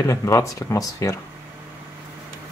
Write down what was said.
20 атмосфер.